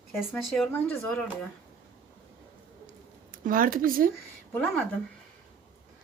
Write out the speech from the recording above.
Kesme şey olmayınca zor oluyor. Vardı bizim. Bulamadım.